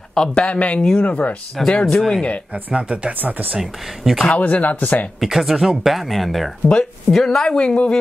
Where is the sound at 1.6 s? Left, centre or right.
Centre.